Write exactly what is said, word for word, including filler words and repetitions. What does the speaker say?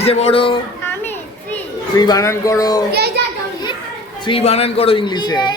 বড়। আমি three. Three বানান করো। থ্রি বানান করো ইংলিশে।